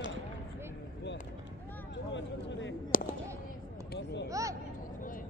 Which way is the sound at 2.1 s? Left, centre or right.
Left.